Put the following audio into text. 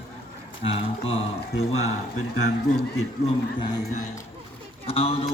ก็ถือว่าเป็นการร่วมจิตร่วมใจ เอาดู